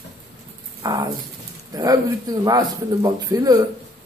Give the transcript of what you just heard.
אז דער רבי זאגט אין די מעשה פון דעם בעל תפילה.